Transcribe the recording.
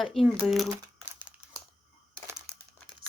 імбиру.